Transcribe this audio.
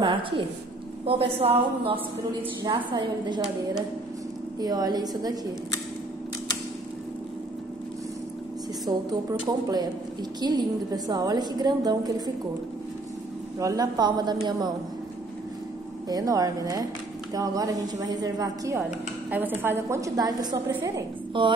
Aqui. Bom, pessoal, o nosso pirulito já saiu ali da geladeira. E olha isso daqui. Se soltou por completo. E que lindo, pessoal. Olha que grandão que ele ficou. Olha na palma da minha mão. É enorme, né? Então agora a gente vai reservar aqui, olha. Aí você faz a quantidade da sua preferência.